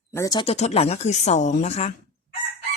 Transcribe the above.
เราจะใช้ตัวทดหลังก็คือ2นะคะ